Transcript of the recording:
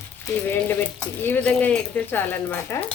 ఈ ఎండుమిర్చి ఈ విధంగా ఎగితే చాలన్నమాట.